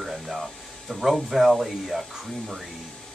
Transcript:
And the Rogue Valley Creamery.